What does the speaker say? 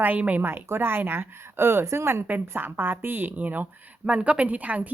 ใหม่ ๆ ก็ได้นะ เออ ซึ่งมันเป็น3ปาร์ตี้อย่างงี้เนาะ มันก็เป็นทิศทางที่